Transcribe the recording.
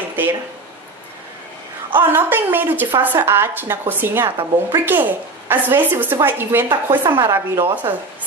Inteira. Ó, não tem medo de fazer arte na cozinha, tá bom? Porque às vezes você vai inventar coisa maravilhosa.